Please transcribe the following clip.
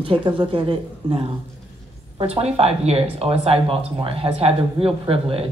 Take a look at it now. For 25 years, OSI Baltimore has had the real privilege.